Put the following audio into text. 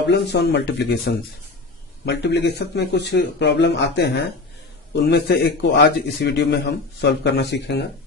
Problems on multiplications. Multiplication में कुछ problem आते हैं, उनमें से एक को आज इस वीडियो में हम सॉल्व करना सीखेंगे।